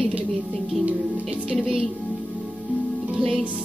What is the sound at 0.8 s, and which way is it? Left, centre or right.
Music, right.